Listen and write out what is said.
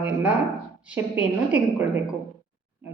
ಎಲ್ಲ ಸಿಪ್ಪೆಯನ್ನು ತೆಗೆದುಕೊಳ್ಬೇಕು.